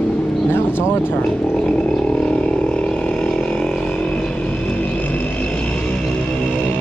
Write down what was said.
Now it's our turn.